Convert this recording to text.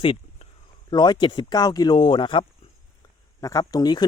สิต179 กิโลนะครับ ตรงนี้ขึ้น